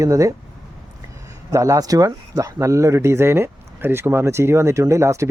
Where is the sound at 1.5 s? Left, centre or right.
Right.